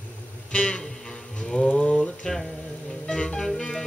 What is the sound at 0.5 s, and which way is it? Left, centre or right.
Music, centre.